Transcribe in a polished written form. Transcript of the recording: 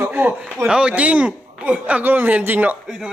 เอาจริง เอาก็มันเห็นจริงเนาะ